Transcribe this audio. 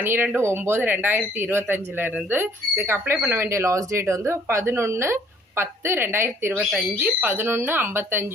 12/9/2025லேருந்து. இதுக்கு அப்ளை பண்ண வேண்டிய லாஸ்ட் டேட் வந்து 11/10/2025, 11:55.